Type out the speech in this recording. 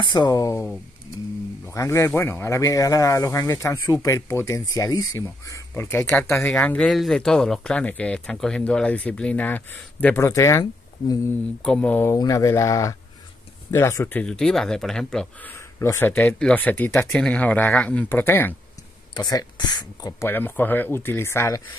Los Gangrel, bueno, ahora los Gangrel están súper potenciadísimos, porque hay cartas de Gangrel de todos los clanes que están cogiendo la disciplina de Protean como una de las sustitutivas de, por ejemplo, los setitas tienen ahora Protean. Entonces, podemos utilizar